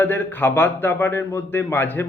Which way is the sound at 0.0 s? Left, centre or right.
Left.